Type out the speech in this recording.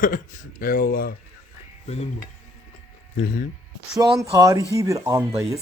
Eyvallah. Benim bu. Şu an tarihi bir andayız.